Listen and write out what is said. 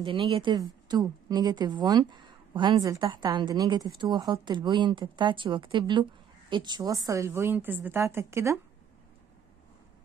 Negative 2، negative 1، وهنزل تحت عند negative 2 واحط ال point بتاعتي واكتب له H. وصل ال points بتاعتك كده.